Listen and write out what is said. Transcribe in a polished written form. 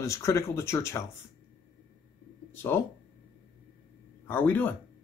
Is critical to church health. So, how are we doing?